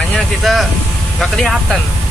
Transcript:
Hanya kita nggak kelihatan.